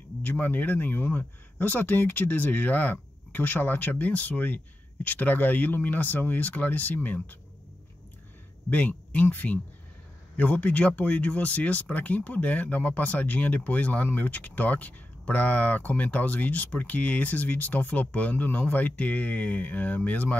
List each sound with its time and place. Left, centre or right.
0.2 s speech: left
8.6 s speech: left